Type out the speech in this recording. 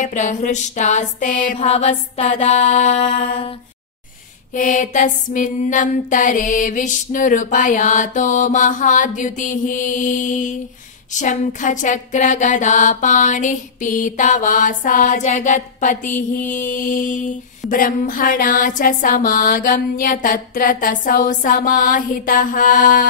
प्रहृष्टास्ते भवस्तदा। एतस्मिन्नन्तरे विष्णुरुपयातो महाद्युतिः। शङ्खचक्रगदापाणिः पीतवासा जगत्पतिः। ब्रह्मणा च समागम्य तत्र तसौ समाहितः।